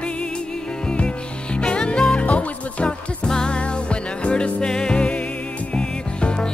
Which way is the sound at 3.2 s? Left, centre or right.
Centre.